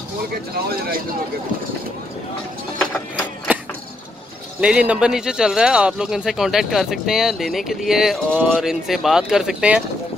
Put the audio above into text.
खोल के चलाओ जरा इधर। नहीं जी, नंबर नीचे चल रहा है, आप लोग इनसे कांटेक्ट कर सकते हैं लेने के लिए और इनसे बात कर सकते हैं।